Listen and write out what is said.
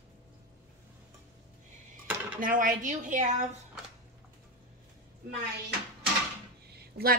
Now I do have my